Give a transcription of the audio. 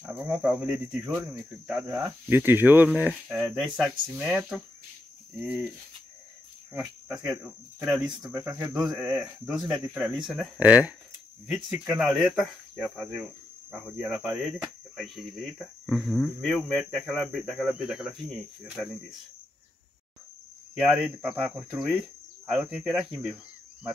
Aí vou comprar um milhão de tijolo, né, pintado já. Mil tijolo, né? É, 10 sacos de cimento e umas, parece que é treliça também, parece que é 12 metros de treliça, né? É. 25 canaletas, que é fazer a rodinha na parede, que é pra encher de brita. Uhum. E meio metro daquela fininha, que já além disso. E a areia para construir, aí eu tempero aqui mesmo. Mas